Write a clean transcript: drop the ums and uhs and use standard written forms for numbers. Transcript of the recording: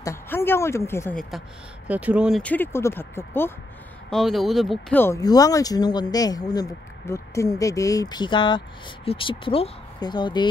환경을 좀 개선했다. 그래서 들어오는 출입구도 바뀌었고, 근데 오늘 목표 유황을 주는 건데 오늘 못했는데 내일 비가 60%? 그래서.